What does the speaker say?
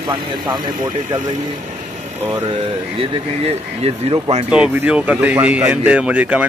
पानी है, सामने बोटें चल रही है और ये देखें ये 0 पॉइंट। तो वीडियो करते हैं एंड। मुझे कमेंट।